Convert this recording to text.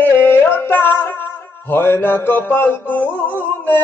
ওটা হয় না কপাল গুনে।